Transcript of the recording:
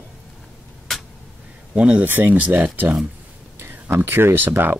One of the things that I'm curious about.